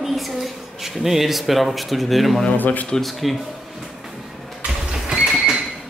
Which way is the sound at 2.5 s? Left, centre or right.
Left.